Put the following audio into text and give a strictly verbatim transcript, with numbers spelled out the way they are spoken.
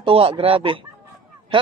Tuwa, grabe.